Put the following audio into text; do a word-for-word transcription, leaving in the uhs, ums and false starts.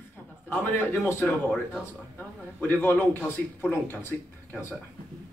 Ja, men det, det måste det ha varit alltså. Ja, det var det. Och det var långkalsipp på långkalsipp kan jag säga.